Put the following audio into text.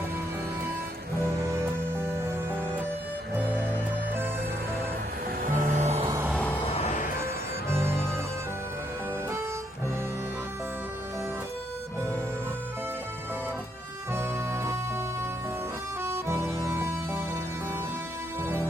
(no speech)